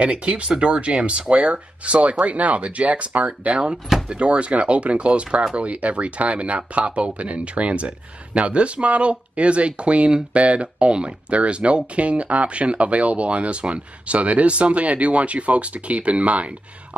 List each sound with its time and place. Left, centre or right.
0.0 s speech: right